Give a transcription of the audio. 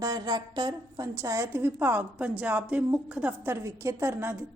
ڈائریکٹر پنچایت وبھاگ پنجاب دے مکھ دفتر وکھے دھرنا دتا۔